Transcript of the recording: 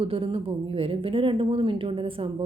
കുതിർന്ന് പൊങ്ങി വരും. പിന്നെ 2-3 മിനിറ്റ് കൊണ്ട് തന്നെ സംഭവം.